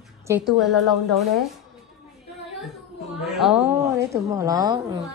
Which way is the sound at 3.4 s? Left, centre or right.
Centre.